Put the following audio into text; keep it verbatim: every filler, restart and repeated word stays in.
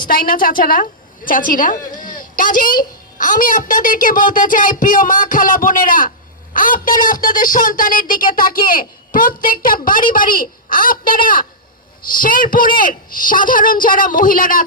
তাই না চাচারা, চাচিরা? কাজেই আমি আপনাদেরকে বলতে চাই, প্রিয় মা খালা বোনেরা, আপনারা আপনাদের সন্তানের দিকে তাকিয়ে প্রত্যেকটা বাড়ি বাড়ি আপনারা শেরপুরের সাধারণ যারা মহিলারা।